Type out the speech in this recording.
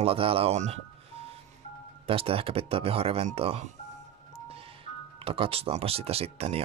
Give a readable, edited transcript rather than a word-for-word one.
Mulla täällä on. Tästä ehkä pitää vähän reventaa. Mutta katsotaanpa sitä sitten. Ja